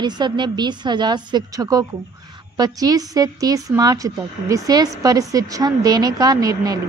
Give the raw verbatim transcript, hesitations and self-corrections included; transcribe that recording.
परिषद ने बीस हजार शिक्षकों को पच्चीस से तीस मार्च तक विशेष प्रशिक्षण देने का निर्णय लिया।